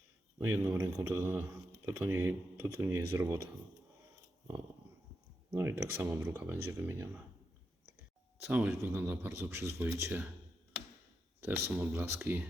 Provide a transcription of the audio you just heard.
No jedną ręką to nie jest robota. No i tak samo druga będzie wymieniona. Całość wygląda bardzo przyzwoicie. Też są odblaski.